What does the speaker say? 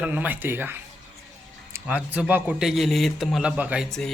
मित्रांनो, माहिती आहे का, आजोबा कुठे गेले तर मला बघायचं.